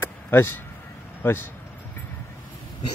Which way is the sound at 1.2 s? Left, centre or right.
Left.